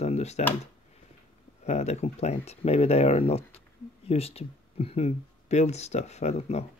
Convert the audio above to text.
Understand the complaint. Maybe they are not used to build stuff, I don't know.